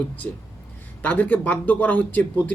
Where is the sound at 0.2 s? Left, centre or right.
Left.